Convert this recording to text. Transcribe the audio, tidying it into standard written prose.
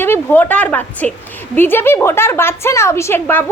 Voter বাড়ছে, BJP voter বাড়ছে না অভিষেক বাবু।